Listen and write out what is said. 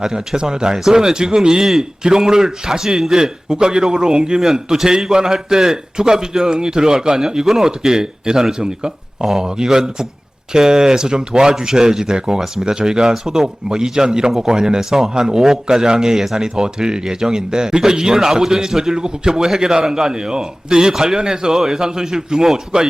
하여튼 최선을 다해서. 그러면 지금 이 기록물을 다시 이제 국가기록으로 옮기면 또 재이관 할 때 추가 비정이 들어갈 거 아니에요? 이거는 어떻게 예산을 세웁니까? 이건 국회에서 좀 도와주셔야지 될 것 같습니다. 저희가 소독, 뭐 이전 이런 것과 관련해서 한 5억 가량의 예산이 더 들 예정인데. 그러니까 이 일은 아보전이 저지르고 국회 보고 해결하라는 거 아니에요. 근데 이 관련해서 예산 손실 규모 추가